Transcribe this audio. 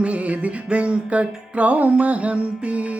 Venkatrao Mahanti.